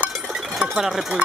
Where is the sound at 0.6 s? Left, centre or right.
Centre.